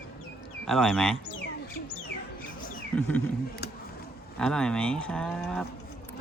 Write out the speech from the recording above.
อร่อยไหม อร่อยไหมครับ